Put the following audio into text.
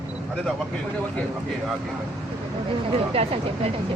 Ada tak wakil? Ada wakil. Okey. 不要向前，不要向前。